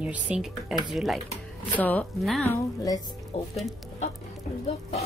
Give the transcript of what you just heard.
Your sink as you like. So now let's open up the